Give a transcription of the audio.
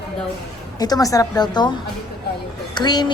Daw. Ito masarap daw to. Dito tayo. Creamy.